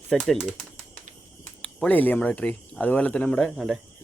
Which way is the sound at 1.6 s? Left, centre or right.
Centre.